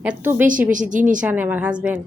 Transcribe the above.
এত বেশি বেশি জিনিস আনে আমার হাজবেন্ড।